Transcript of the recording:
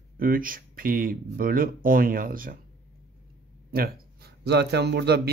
3 pi bölü 10 yazacağım. Evet. Zaten burada